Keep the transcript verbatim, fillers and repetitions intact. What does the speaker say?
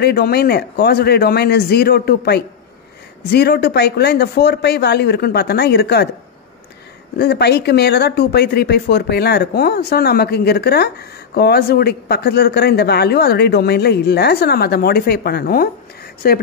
Domain காசுடைய domain is zero to pi. Zero to பைக்குள்ளே இந்த four by value இருக்குன்னு பார்த்தோன்னா இருக்காது. இந்த பைக்கு மேலே தான் two pi, three pi, four பைலாம் இருக்கும். ஸோ நமக்கு இங்கே இருக்கிற காசுடைய பக்கத்தில் இருக்கிற இந்த வேல்யூ அதோடைய டொமைனில் இல்லை. ஸோ நம்ம அதை மாடிஃபை பண்ணணும். ஸோ எப்படி?